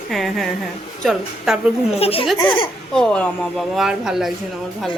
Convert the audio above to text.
হ্যাঁ হ্যাঁ হ্যাঁ, চলো তারপর ঘুমোবো, ঠিক আছে? ও আমার বাবা, আর ভাল লাগছে না, আমার ভাল।